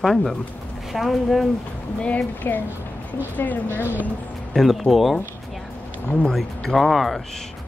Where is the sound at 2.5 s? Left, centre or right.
Left.